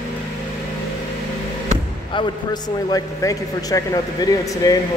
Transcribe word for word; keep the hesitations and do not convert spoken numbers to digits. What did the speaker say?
I would personally like to thank you for checking out the video today and hope